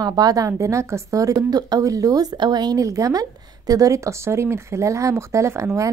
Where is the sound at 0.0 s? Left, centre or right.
Right.